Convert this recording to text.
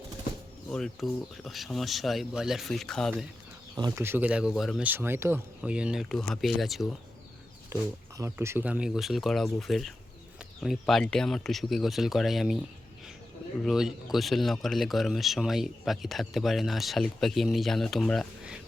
ওর একটু সমস্যা হয়, ব্রয়লার ফিড খাওয়াবে। আমার টুসুকে দেখো, গরমের সময় তো ওই জন্য একটু হাঁপিয়ে গেছে ও। তো আমার টুসুকে আমি গোসল করাবো ফের। আমি পার ডে আমার টুসুকে গোসল করাই। আমি রোজ গোসল না করালে গরমের সময় পাখি থাকতে পারে না। আর শালিক পাখি এমনি জানো তোমরা।